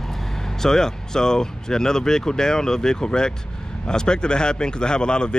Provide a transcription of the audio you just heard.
So yeah, so another vehicle down, another vehicle wrecked. I expected to happen because I have a lot of